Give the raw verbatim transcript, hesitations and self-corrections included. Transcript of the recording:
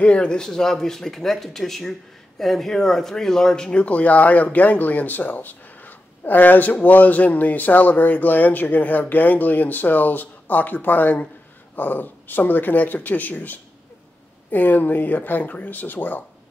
Here, this is obviously connective tissue, and here are three large nuclei of ganglion cells. As it was in the salivary glands, you're gonna have ganglion cells occupying, uh, some of the connective tissues in the uh, pancreas as well.